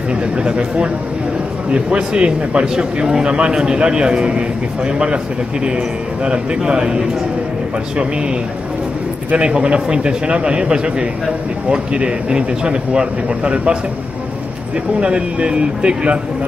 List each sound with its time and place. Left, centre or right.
0.1 s a man's voice: right
6.2 s a man's voice: right
9.4 s a man's voice: right
15.0 s a man's voice: right